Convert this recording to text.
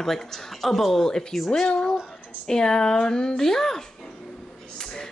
Like a bowl, if you will. And yeah.